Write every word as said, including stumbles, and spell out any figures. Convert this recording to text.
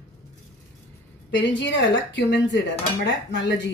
പെരുംജീരകമല്ല, cumin seed, നമ്മുടെ നല്ല ജീരകം.